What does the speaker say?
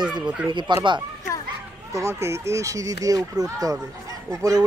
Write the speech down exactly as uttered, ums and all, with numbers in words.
দিব, তুমি কি পারবা? তোমাকে এই সিঁড়ি দিয়ে উপরে উঠতে হবে। উপরে।